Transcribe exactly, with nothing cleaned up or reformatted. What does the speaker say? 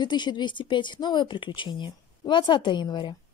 две тысячи двести пять. Новое приключение. двадцатое января.